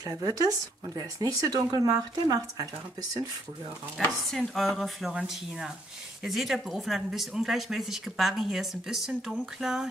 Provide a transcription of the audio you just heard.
Wird es. Und wer es nicht so dunkel macht, der macht es einfach ein bisschen früher raus. Das sind eure Florentiner. Ihr seht, der Ofen hat ein bisschen ungleichmäßig gebacken. Hier ist ein bisschen dunkler.